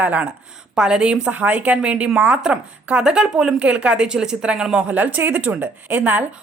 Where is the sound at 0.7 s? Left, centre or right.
Centre.